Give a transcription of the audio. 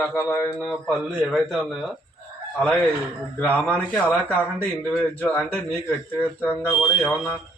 రకాలైన పళ్ళు ఏవైతే ఉన్నాయో అలాగే గ్రామానికి, అలా కాకుండా ఇండివిజువల్ అంటే మీకు వ్యక్తిగతంగా కూడా ఏమన్నా.